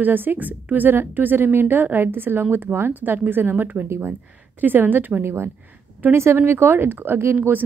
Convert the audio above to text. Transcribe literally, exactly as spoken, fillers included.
Is six, two is a, two is a remainder, write this along with one, so that makes the number twenty-one. three sevens are twenty-one. twenty-seven we got, it again goes.